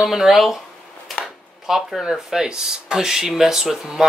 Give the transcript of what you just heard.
Monroe popped her in her face because she messed with my